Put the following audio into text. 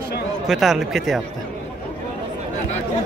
Ko'tarilib ketyapti.